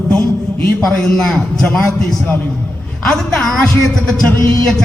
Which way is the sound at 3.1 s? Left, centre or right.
Centre.